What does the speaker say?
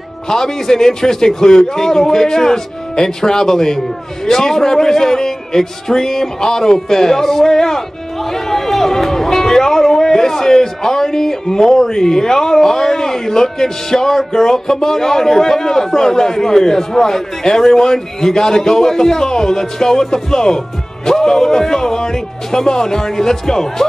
Hobbies and interests include taking pictures and traveling. She's representing Extreme Auto Fest. We all the way up. We all the way up. This is Arnie Mori. Arnie, looking sharp, girl. Come on out here. Come to the front right here. That's right. Everyone, you got to go with the flow. Let's go with the flow. Let's go with the flow, Arnie. Come on, Arnie. Let's go.